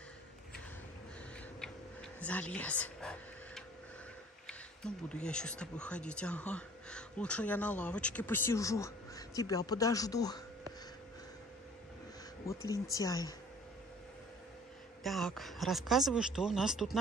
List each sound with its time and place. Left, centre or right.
1.6 s a sound: centre
4.5 s speech: centre
12.4 s speech: centre
15.0 s speech: centre